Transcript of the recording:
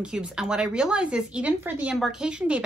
Cubes. And what I realize is even for the embarkation day